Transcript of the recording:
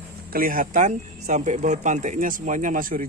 Kelihatan sampai baut pantainya semuanya masih.